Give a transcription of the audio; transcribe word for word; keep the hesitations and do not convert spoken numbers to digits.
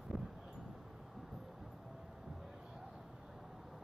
(no speech)